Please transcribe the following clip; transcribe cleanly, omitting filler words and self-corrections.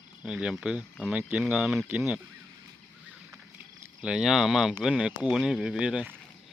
ไม่เดียมปื้อเอามันกินก็ให้มันกินครับ เลยย่ามาขึ้นไอ้กูนี่พี่ๆเลย